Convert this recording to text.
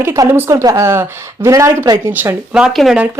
కళ్ళు మూసుకొని వినడానికి ప్రయత్నించండి, వాక్యం వినడానికి.